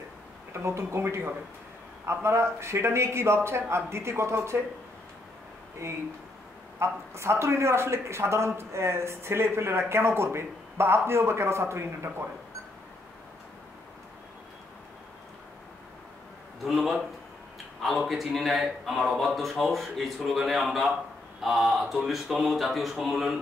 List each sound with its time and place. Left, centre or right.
0.5 s speech: right
5.8 s speech: right
16.6 s a man's voice: centre